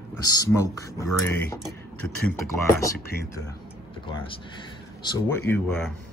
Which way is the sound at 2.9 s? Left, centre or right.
Left.